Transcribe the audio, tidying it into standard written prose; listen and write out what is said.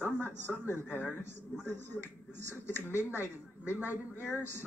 Something in Paris. What is it? It's midnight in Paris?